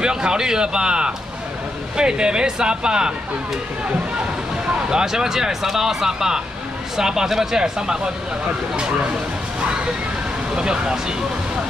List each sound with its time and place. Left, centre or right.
0.0 s speech: right
4.8 s speech: centre
10.5 s speech: right